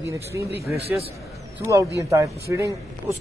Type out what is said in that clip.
Been extremely gracious throughout the entire proceeding.